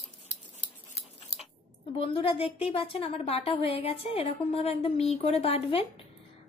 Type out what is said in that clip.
বন্ধুরা দেখতেই পাচ্ছেন আমার বাটা হয়ে গেছে। এরকমভাবে একদম মিহি করে বাটবেন।